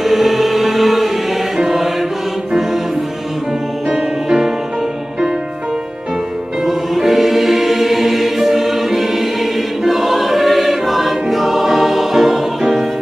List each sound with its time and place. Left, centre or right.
0.0 s music: centre
1.6 s mantra: centre
3.9 s music: right
6.6 s choir: centre